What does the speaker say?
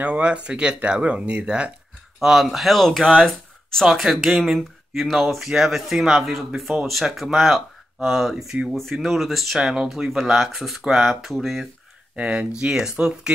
You know what? Forget that. We don't need that. Hello guys, Sharkhead Gaming. You know, if you haven't seen my videos before, check them out. If you're new to this channel, leave a like, subscribe to this, and yes, let's get.